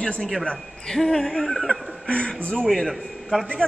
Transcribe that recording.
Dias sem quebrar. Zoeira. O cara tem que